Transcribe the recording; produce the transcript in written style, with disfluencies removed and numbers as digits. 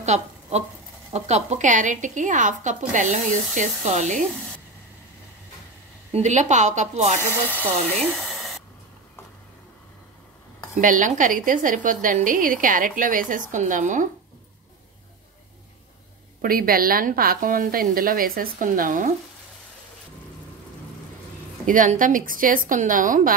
ఒక cup క్యారెట్కి half cup బెల్లం use చేసుకోవాలి. ఇందులో పావు కప్పు వాటర్ పోసుకోవాలి. బెల్లం కరిగితే సరిపోద్దండి. ఇది క్యారెట్లో వేసేసుకుందాము. ఇప్పుడు ఈ బెల్లాన్ని పాకం అంతా ఇందులో వేసేసుకుందాము. ఇదంతా మిక్స్ చేసుకుందాము.